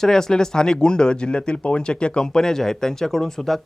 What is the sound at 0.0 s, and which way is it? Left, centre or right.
Speech, centre.